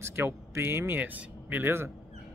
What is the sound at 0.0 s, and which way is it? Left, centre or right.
Speech, right.